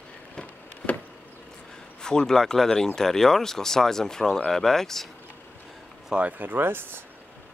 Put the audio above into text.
Full black leather interior, it's got sides and front airbags, 5 headrests.